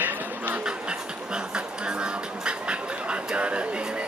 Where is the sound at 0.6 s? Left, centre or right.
Centre.